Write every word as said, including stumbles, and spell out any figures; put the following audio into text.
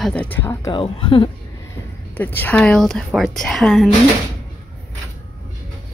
The taco. The child for ten.